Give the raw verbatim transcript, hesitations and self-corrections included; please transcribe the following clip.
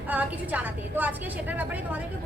কিছু জানাতে। তো আজকে সেটার ব্যাপারে তোমাদেরকে।